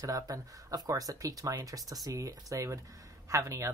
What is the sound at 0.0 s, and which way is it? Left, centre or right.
Speech, right.